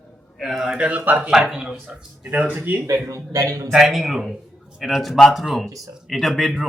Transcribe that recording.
এটা হলো parking. Parking room sir. এটা হচ্ছে কি? Bedroom, dining room. Dining room. এটা হচ্ছে বাথরুম। জি স্যার। এটা বেডরুম।